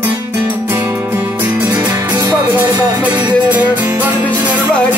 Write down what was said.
He's a prophet on a mountain making dinner, on a vision and a writing.